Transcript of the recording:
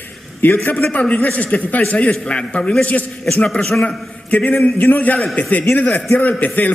Y el caso de Pablo Iglesias que citáis ahí es claro. Pablo Iglesias es una persona que viene no ya del PC, viene de la izquierda del PC.